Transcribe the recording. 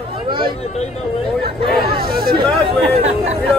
All right.